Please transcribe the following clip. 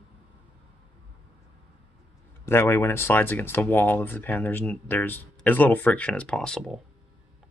That way when it slides against the wall of the pen, there's as little friction as possible.